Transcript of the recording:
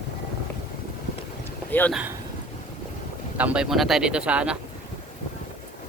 Ayun. Tambay muna tayo dito sa ano.